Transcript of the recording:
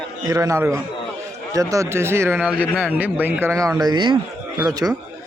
24 జత వచ్చేసి 24 చెప్పినా అండి. భయంకరంగా ఉండేవి చూడొచ్చు.